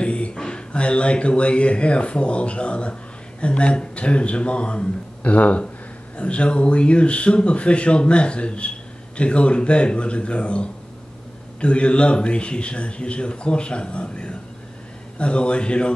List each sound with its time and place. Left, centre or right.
0.0 s a man's voice: left